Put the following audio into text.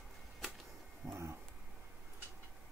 Wow.